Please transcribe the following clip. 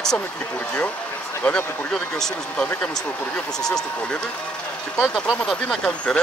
Και Υπουργείο, δηλαδή από το Υπουργείο Δικαιοσύνης μεταβήκαμε στο Υπουργείο Προστασίας του Πολίτη και πάλι τα πράγματα αντί να καλυτερεύουν.